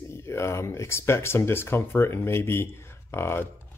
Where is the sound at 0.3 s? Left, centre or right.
Left.